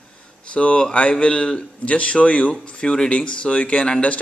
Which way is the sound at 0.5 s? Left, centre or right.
Left.